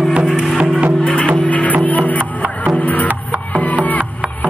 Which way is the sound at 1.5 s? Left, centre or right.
Left.